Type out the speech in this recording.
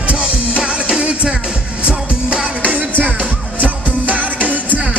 Talking about a good time, talking about a good time, talking about a good time.